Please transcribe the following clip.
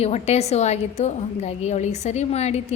ಹೊಟ್ಟೆ ಹಸಿವಾಗಿತ್ತು, ಹಾಗಾಗಿ ಅವಳಿಗೆ ಸರಿ ಮಾಡಿ.